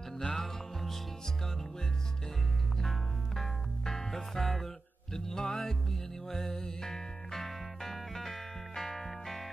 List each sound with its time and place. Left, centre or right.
0.2 s music: centre
2.8 s music: centre